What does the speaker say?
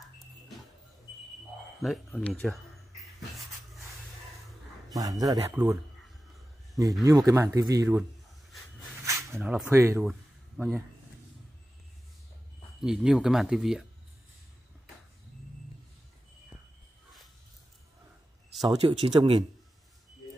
Đấy, nhìn chưa? Màn rất là đẹp luôn. Nhìn như một cái màn tivi luôn. Phải nói là phê luôn, các nhé. Nhìn như một cái màn tivi ạ. 6.900.000.